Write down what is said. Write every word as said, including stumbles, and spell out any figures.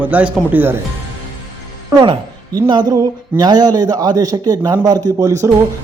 ಬದಲಾಯಿಸ್ಕೊಂಡ್ಬಿಟ್ಟಿದ್ದಾರೆ. ನೋಡೋಣ, ಇನ್ನಾದರೂ ನ್ಯಾಯಾಲಯದ ಆದೇಶಕ್ಕೆ ಜ್ಞಾನಭಾರತಿ ಪೊಲೀಸರು.